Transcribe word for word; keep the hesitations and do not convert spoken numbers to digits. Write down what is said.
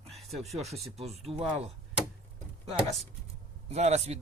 Це все щось і поздувало. Зараз, зараз від.